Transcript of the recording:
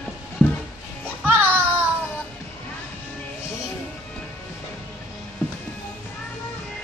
Oh.